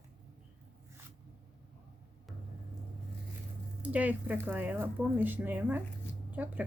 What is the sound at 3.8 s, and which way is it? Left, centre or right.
Speech, centre.